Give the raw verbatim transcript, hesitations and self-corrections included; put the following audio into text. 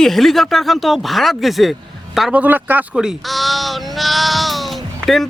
Helicopter খান তো ভাড়াত গেছে, তার বদলে এক কাজ করি, ট্রেন।